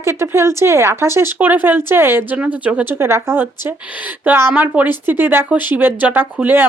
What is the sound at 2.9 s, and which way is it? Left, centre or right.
Speech, right.